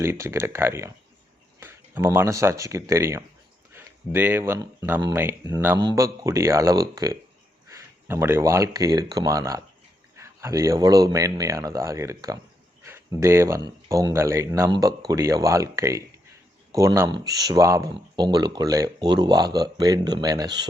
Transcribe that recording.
சொல்லிட்டு இருக்கிற காரியம் நம்ம மனசாட்சிக்கு தெரியும். தேவன் நம்மை நம்பக்கூடிய அளவுக்கு நம்முடைய வாழ்க்கை இருக்குமானால் அது எவ்வளவு மேன்மையானதாக இருக்கும். தேவன் உங்களை நம்பக்கூடிய வாழ்க்கை, குணம், சுபாவம் உங்களுக்குள்ளே உருவாக வேண்டும் என.